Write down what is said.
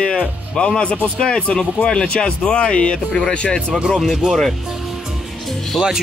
Волна запускается, но буквально час-два, и это превращается в огромные горы.